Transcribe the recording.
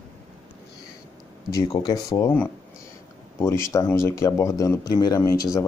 De qualquer forma, por estarmos aqui abordando primeiramente as